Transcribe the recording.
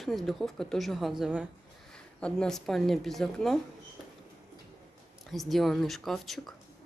Духовка тоже газовая. Одна спальня без окна. Сделанный шкафчик.